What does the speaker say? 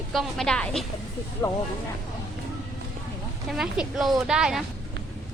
กล้องไม่ได้ เป็น10 โลมั้งเนี่ย ใช่ไหม10 โลได้นะ